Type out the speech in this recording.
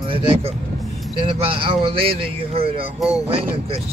Let that go. Then about an hour later, you heard a whole ring of.